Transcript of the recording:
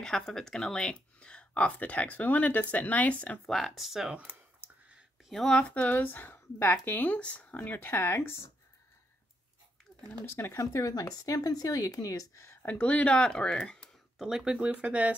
Half of it's going to lay off the tag. So we want it to sit nice and flat. So peel off those backings on your tags. And I'm just going to come through with my Stampin' Seal. You can use a glue dot or the liquid glue for this.